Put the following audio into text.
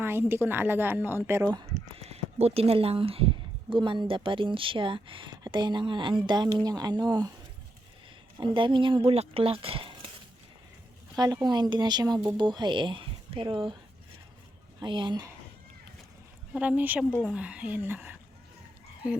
Hindi ko naalagaan noon pero buti na lang gumanda pa rin siya. At ayan na nga, ang dami niyang ano, ang dami niyang bulaklak. Akala ko nga hindi na siya mabubuhay eh. Pero ayan, marami siyang bunga. Ayan na nga.